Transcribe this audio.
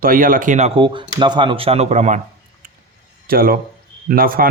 તો અહીંયા લખી નાખું નફા નુકસાનનું પ્રમાણ. ચલો, નફા.